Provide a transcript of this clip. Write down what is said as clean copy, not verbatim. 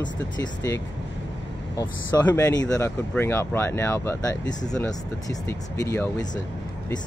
Statistic of so many that I could bring up right now, but this isn't a statistics video, is it? This